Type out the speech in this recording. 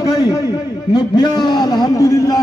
کوي، نو بیا الحمدلله.